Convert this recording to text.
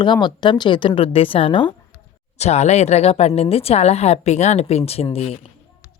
మొత్తం చేతిని రుద్దేశాను. చాలా ఎర్రగా పండింది, చాలా హ్యాపీగా అనిపించింది.